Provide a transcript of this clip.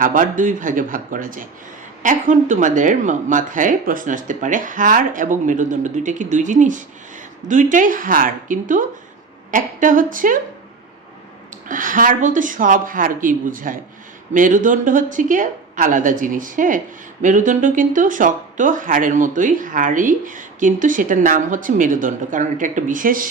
আবার দুই ভাগে ভাগ করা যায়। এখন তোমাদের মাথায় প্রশ্ন আসতে পারে, হাড় এবং মেরুদণ্ড দুইটা কি দুই জিনিস? দুইটাই হাড়, কিন্তু একটা হচ্ছে হাড় বলতে সব হাড়কেই বোঝায়, মেরুদণ্ড হচ্ছে গিয়ে আলাদা জিনিস। হ্যাঁ, মেরুদণ্ড কিন্তু শক্ত হাড়ের মতোই হাড়ই, কিন্তু সেটার নাম হচ্ছে মেরুদণ্ড, কারণ এটা একটা বিশেষ।